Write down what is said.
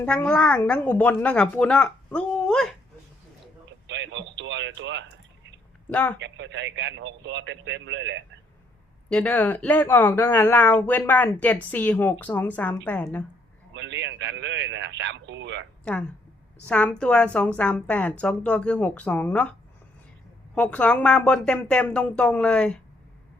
ทั้งล่างทั้งอุบลเนาะค่ะปูเนาะโอ้ย ไปหกตัวเลยตัว เนาะ จับไปใส่กันหกตัวเต็มๆเลยแหละ เดี๋ยวเด้อเลขออกเด้อค่ะลาวเพื่อนบ้าน746238เนาะ มันเลี่ยงกันเลยนะสามคู่อะ จ้ะสามตัว238สองตัวคือ62เนาะ62มาบนเต็มเต็มๆตรงๆเลย